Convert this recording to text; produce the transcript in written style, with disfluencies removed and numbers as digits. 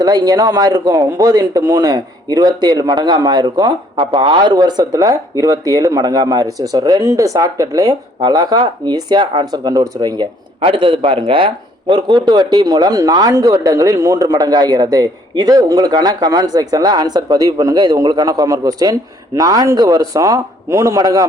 இங்கே என்ன மாதிரி இருக்கும்? 9 × 3 27 மடங்காக மாறி இருக்கும். அப்போ 6 வருஷத்தில் 27 மடங்காக மாறிடுச்சு. ஸோ ரெண்டு ஷார்ட்கட்லேயும் அழகாக ஈஸியாக ஆன்சர் கண்டுபிடிச்சிருவீங்க. அடுத்தது பாருங்கள், ஒரு கூட்டு வட்டி மூலம் 4 வருடங்களில் 3 மடங்காகிறது. இது உங்களுக்கான கமெண்ட் செக்ஷனில் ஆன்சர் பதிவு பண்ணுங்கள். இது உங்களுக்கான ஹோம்ஒர்க் கொஸ்டின். 4 வருஷம் 3 மடங்காக.